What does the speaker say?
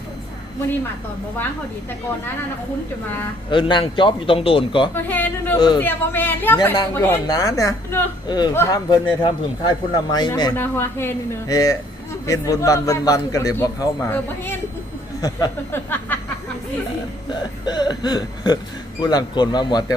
มื้อนี้มาตอนบ่ว่างพอดี แต่ก่อนหน้านั้นนะคุ้นจนมา เออ นั่งจอบอยู่ต้องโดนก่อ บ่เห็นเนอะ เออ บ่เสียบ่แม่นเลี้ยวไป เนี่ยนั่งอยู่หั่นนะเนี่ย เนอะ เออ ถามเพิ่นเนี่ย ถามเพิ่นขายผลไม้แม่ นะว่าเห็นเนอะ เฮ้ เห็นวนวันวนวันก็เลยบอกเข้ามา เออ บ่เห็น ผู้ลางคนว่ามัวแต่